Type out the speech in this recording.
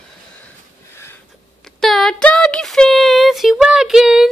The doggy fancy wagon.